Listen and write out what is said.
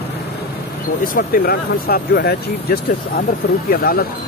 तो इस वक्त इमरान खान साहब जो है चीफ जस्टिस आमिर फारूक की अदालत।